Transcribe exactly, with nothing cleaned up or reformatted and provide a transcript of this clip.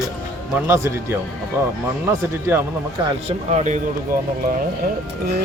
മണ്ണ് അസിഡിറ്റി ആവും. അപ്പോൾ മണ്ണ് അസിഡിറ്റി ആകുമ്പോൾ നമുക്ക് കാൽഷ്യം ആഡ് ചെയ്ത് കൊടുക്കുക എന്നുള്ളതാണ് ഇത്.